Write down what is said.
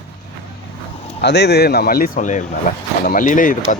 அதே இது நான் மல்லி சொல்லியிருந்தேன்ல, அந்த மல்லியிலே இது.